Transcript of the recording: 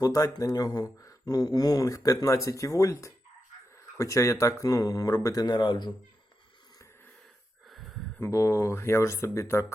Подати на нього, ну, умовних 15 вольт. Хоча я так, ну, робити не раджу. Бо я вже собі так.